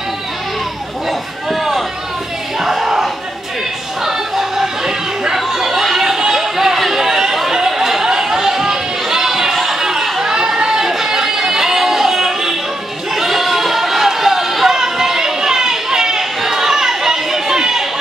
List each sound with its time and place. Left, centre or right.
2.6 s crowd: centre
4.0 s music: centre
5.3 s chatter: centre
10.2 s chatter: right
13.1 s a sound: centre